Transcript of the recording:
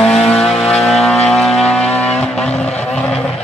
(no speech)